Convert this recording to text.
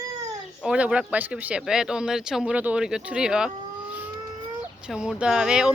Orada Burak başka bir şey yapıyor. Evet, onları çamura doğru götürüyor. Çamurda ve.